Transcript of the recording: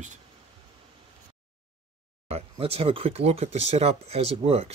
Right, let's have a quick look at the setup as it works.